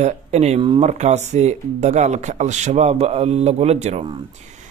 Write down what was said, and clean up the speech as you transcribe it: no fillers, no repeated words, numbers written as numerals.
Inay markaasi dagaalka Al-Shabaab lagula jiro.